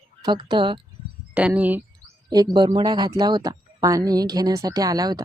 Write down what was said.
फक्त त्याने एक बरमुडा घातला होता. पाणी घेण्यासाठी आला होता.